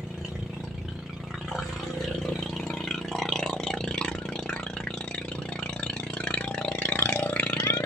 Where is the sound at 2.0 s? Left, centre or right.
Centre.